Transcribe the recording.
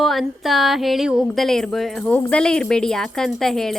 ಅಂತ ಹೇಳಿ ಹೋಗ್ದಲೇ ಇರಬೇಡಿ. ಯಾಕಂತ ಹೇಳಿ.